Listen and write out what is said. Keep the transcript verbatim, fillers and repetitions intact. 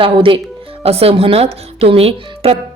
राहू दे, असं म्हणत तुम्ही.